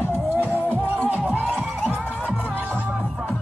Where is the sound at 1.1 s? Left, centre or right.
Right.